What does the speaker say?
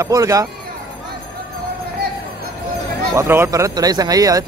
Pulga. Cuatro golpes rectos le dicen ahí a este.